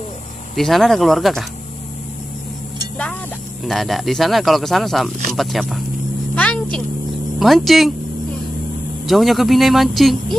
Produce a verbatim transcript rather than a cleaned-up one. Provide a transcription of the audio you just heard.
Di sana ada keluarga kah? Nggak ada. Nggak ada. Di sana kalau ke sana tempat siapa? Mancing. Mancing. Jauhnya ke Binai mancing.